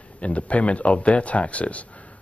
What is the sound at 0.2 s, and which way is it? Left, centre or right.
Speech, left.